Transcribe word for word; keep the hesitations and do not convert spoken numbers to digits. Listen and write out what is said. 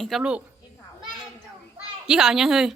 กับลูก กี่ข่าวยังเฮ้ย